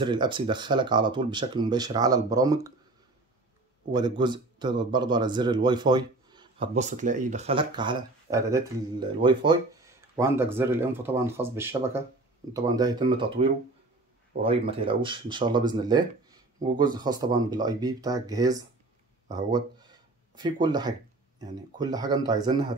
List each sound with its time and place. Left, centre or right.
0.0 s speech: centre
3.9 s speech: centre